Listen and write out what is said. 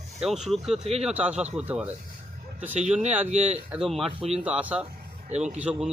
এবং সুরক্ষিত থেকেই যেন চাষবাস করতে পারে। তো সেই জন্যে আজকে একদম মাঠ পর্যন্ত আসা এবং কৃষক বন্ধু।